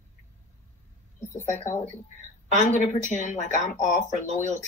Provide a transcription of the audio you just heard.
It's the psychology. I'm going to pretend like I'm all for loyalty.